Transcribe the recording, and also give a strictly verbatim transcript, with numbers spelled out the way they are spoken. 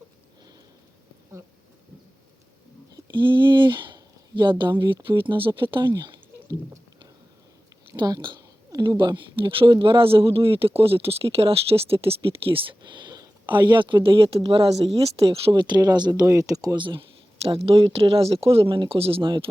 І я дам відповідь на запитання. Так, Люба, якщо ви два рази годуєте кози, то скільки раз чистите з-під кіз? А як ви даєте два рази їсти, якщо ви три рази доїте кози? Так, дою три рази кози, мене кози знають.